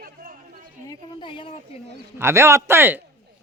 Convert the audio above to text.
అవే వస్తాయి.